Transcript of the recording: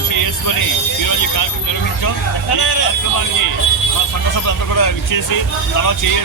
చేసుకొని ఈరోజు ఈ కార్యక్రమం నిర్వహించాం. ఈ కార్యక్రమానికి మా సంఘ సభ్యులందరూ కూడా విచ్చేసి తలా చేయ.